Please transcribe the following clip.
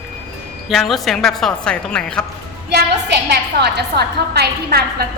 ยางลดเสียงแบบสอดใส่ตรงไหนครับ ยางลดเสียงแบบสอดจะสอดเข้าไปที่บานประตู